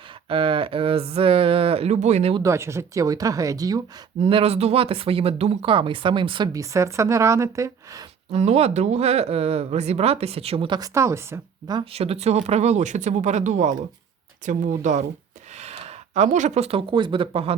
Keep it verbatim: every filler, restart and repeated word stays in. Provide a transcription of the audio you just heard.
е, е, з любої неудачі життєвої трагедію, не роздувати своїми думками і самим собі серце не ранити. Ну, а друге, е, розібратися, чому так сталося, да? Що до цього привело, що цьому передувало, цьому удару. А може, просто у когось буде погана.